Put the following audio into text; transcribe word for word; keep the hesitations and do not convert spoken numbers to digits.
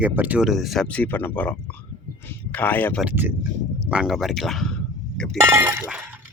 பறித்து ஒரு சப்ஜி பண்ண போகிறோம். காயை பறித்து வாங்க பறிக்கலாம். எப்படி பறிக்கலாம்.